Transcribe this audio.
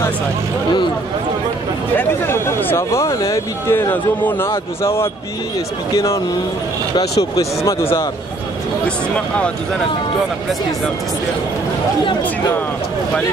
Ça va, nayebi te, nazomona awa toza wapi? Explique nanu place oyo précisément toza wapi. Précisément awa toza na Victoire, na place des Artistes. Outi na palais.